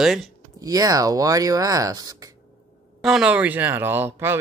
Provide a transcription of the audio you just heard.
Yeah, why do you ask? Oh, no reason at all. Probably.